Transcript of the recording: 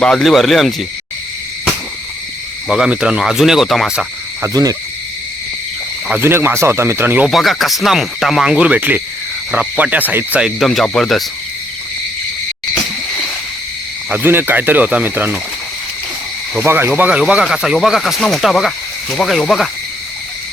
बादली भरली आमची. बघा मित्रांनो, अजून एक होता मासा, अजून एक मासा होता मित्रांनो. यो बघा, कसला मोठा मांगूर भेटले, रप्पाट्या साईजचा, एकदम जबरदस्त. अजून एक काहीतरी होता मित्रांनो. यो बघा, यो बघा, यो बघा कसा, यो बघा कसला मोठा, बघा, यो बघा, यो बघा.